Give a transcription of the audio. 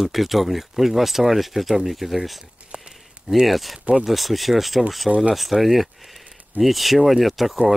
Питомник. Пусть бы оставались питомники до весны. Нет, подлость случилась в том, что у нас в стране ничего нет такого.